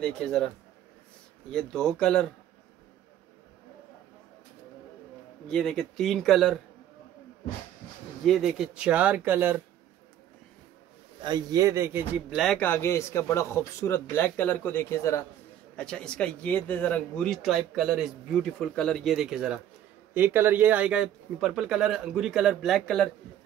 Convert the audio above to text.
देखिए ज़रा, ये दो कलर, ये देखिए तीन कलर, ये देखिए चार कलर, ये देखिए जी ब्लैक आ गए इसका, बड़ा खूबसूरत ब्लैक कलर को देखिए ज़रा। अच्छा इसका ये ज़रा अंगूरी type colour is beautiful colour, ये देखिए ज़रा, एक कलर ये आएगा पर्पल कलर, अंगूरी colour, black colour.